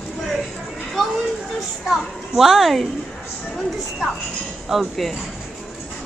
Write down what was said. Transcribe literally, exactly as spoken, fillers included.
We're going to stop. Why? Going to stop. Okay.